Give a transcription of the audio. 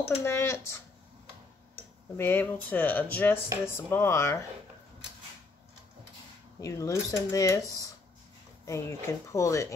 Open that to be able to adjust this bar. You loosen this and you can pull it.